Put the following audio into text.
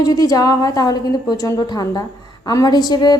যদি যাওয়া হয় তাহলে কিন্তু প্রচণ্ড ঠান্ডা। আমার হিসেবে।